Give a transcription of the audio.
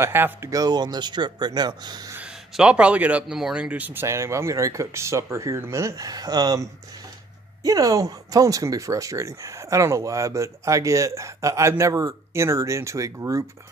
I have to go on this trip right now. So I'll probably get up in the morning, do some sanding, but I'm getting ready to cook supper here in a minute. You know, phones can be frustrating. I don't know why, but I've never entered into a group.